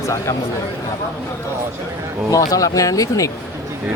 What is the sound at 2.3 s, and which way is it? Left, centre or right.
Speech, left.